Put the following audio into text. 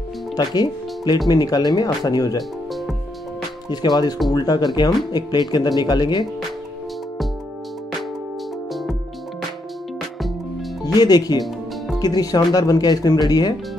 ताकि प्लेट में निकालने में आसानी हो जाए। इसके बाद इसको उल्टा करके हम एक प्लेट के अंदर निकालेंगे। ये देखिए कितनी शानदार बनके ice cream ready है।